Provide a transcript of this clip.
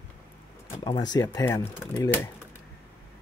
เอามาเสียบแทนนี่เลย